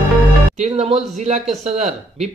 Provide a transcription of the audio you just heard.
तृणमूल जिला के सदर।